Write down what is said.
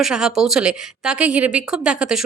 সাহা পৌঁছলে তাকে ঘিরে বিক্ষোভ দেখাতে।